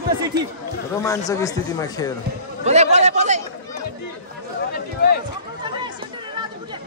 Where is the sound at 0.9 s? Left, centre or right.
Centre.